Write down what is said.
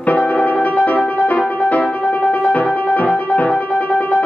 (no speech)